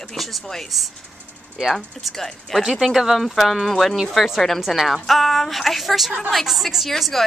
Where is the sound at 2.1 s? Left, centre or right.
Centre.